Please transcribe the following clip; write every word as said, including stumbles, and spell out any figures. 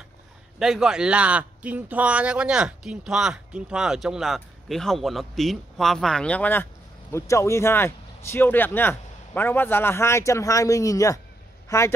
Đây gọi là kinh thoa nha các bác nhá. Kinh thoa, kinh thoa ở trong là cái hồng của nó tím, hoa vàng nha các bác nhá. Một chậu như thế này, siêu đẹp nha. Bán cho bác giá là hai trăm hai mươi nghìn nha.